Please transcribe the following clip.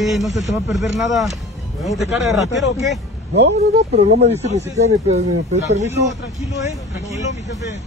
No se te va a perder nada. ¿Viste cara de ratero o qué? No, pero no me diste ni siquiera ni pedí permiso. Tranquilo, tranquilo, mi jefe.